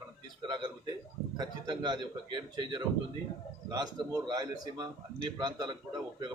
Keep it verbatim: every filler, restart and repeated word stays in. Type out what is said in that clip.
మనం తీసుకురాగలిగితే ఖచ్చితంగా అది ఒక గేమ్ చేంజర్ అవుతుంది. రాష్ట్రము, రాయలసీమ అన్ని ప్రాంతాలకు కూడా ఉపయోగ.